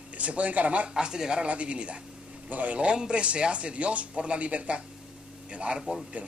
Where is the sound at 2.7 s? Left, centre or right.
Right.